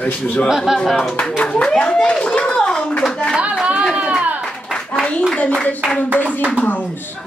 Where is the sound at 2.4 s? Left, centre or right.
Centre.